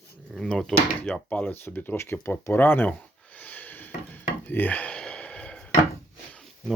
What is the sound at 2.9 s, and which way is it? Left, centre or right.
Dishes, left.